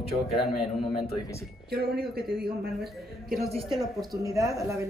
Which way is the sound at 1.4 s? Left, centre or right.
Right.